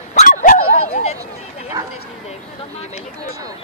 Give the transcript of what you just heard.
Dan wilt hij net die hindernis niet nemen, dan doe je met je torso.